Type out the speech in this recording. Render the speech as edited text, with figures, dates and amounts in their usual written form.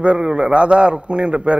பேர் ராதா ருக்மிணின்ற பேர்.